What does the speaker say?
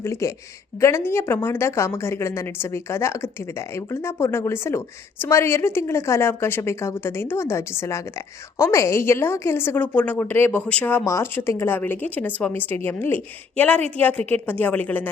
ಗಳಿಗೆ ಗಣನೀಯ ಪ್ರಮಾಣದ ಕಾಮಗಾರಿಗಳನ್ನು ನಡೆಸಬೇಕಾದ ಅಗತ್ಯವಿದೆ. ಇವುಗಳನ್ನು ಪೂರ್ಣಗೊಳಿಸಲು ಸುಮಾರು 2 ತಿಂಗಳ ಕಾಲ ಅವಕಾಶ ಬೇಕಾಗುತ್ತದೆ ಎಂದು ಅಂದಾಜಿಸಲಾಗಿದೆ. ಒಮ್ಮೆ ಎಲ್ಲಾ ಕೆಲಸಗಳು ಪೂರ್ಣಗೊಂಡರೆ ಬಹುಶಃ ಮಾರ್ಚ್ ತಿಂಗಳ ವೇಳೆಗೆ ಚಿನ್ನಸ್ವಾಮಿ ಸ್ಟೇಡಿಯಂನಲ್ಲಿ ಎಲ್ಲ ರೀತಿಯ ಕ್ರಿಕೆಟ್ ಪಂದ್ಯಾವಳಿಗಳನ್ನು.